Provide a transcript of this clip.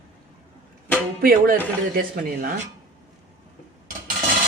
உப்பு எவ்வளோ இருக்குன்றதை டேஸ்ட் பண்ணிடலாம்.